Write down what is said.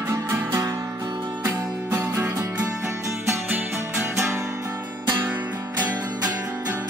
(no speech)